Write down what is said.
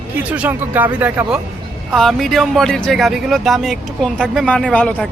কিছু সংখ্যক গাভী দেখাবো। মিডিয়াম বডির যে গাভীগুলোর দামে একটু কম থাকবে, মানে ভালো থাকবে।